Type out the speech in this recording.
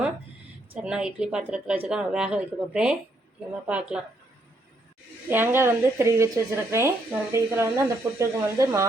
சரி, நான் இட்லி பாத்திரத்தில் வச்சு தான் வேக வைக்க போகிறேன். நம்ம பார்க்கலாம். தேங்காய் வந்து திருவி வச்சுருக்கிறேன். மறுபடியும் இதில் வந்து அந்த புட்டுக்கு வந்து மாவு.